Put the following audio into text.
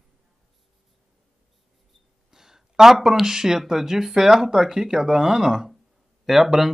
A prancheta de ferro tá aqui, que é a da Ana, ó, é a branca.